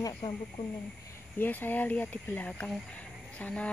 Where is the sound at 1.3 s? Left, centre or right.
Left.